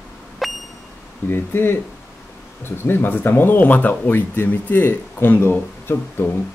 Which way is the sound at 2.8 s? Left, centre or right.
Left.